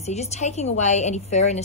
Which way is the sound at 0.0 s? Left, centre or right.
Left.